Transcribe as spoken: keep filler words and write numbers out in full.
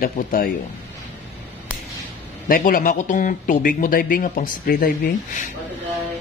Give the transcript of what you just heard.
Na po tayo. Dahil po lamang ko tong tubig mo, diving, pang spray diving.